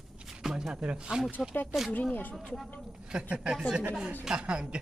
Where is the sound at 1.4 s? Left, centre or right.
Centre.